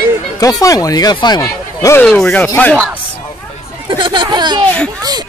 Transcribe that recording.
Go find one. You gotta find one. Oh, we gotta find one.